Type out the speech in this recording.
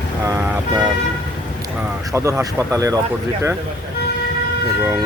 আপনার সদর হাসপাতালের অপোজিটে এবং।